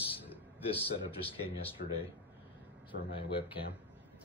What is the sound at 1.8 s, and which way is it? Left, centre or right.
Speech, left.